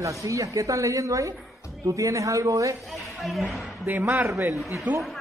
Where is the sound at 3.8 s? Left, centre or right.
Right.